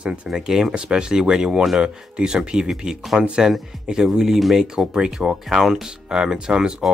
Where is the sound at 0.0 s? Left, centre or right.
Centre.